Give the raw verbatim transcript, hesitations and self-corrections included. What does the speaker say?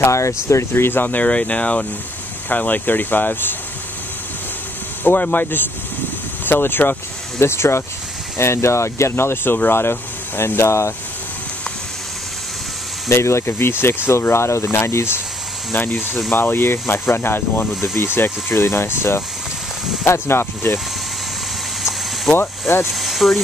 Tires, thirty-threes on there right now, and kind of like thirty-fives. Or I might just sell the truck, this truck, and uh, get another Silverado, and uh, maybe like a V six Silverado, the nineties, nineties model year. My friend has one with the V six, it's really nice, so that's an option too. But that's pretty